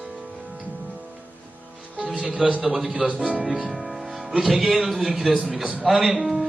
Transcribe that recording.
좀 시간 기도하실 때 먼저 기도하십시오. 이렇게 우리 개개인을 두고 좀 기도했으면 좋겠습니다. 하나님.